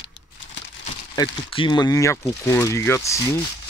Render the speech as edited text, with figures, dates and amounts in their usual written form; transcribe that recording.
Ето тук има няколко навигации.